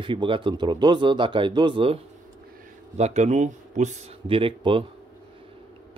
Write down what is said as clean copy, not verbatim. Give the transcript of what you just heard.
Fi băgat într-o doză, dacă ai doză, dacă nu, pus direct pe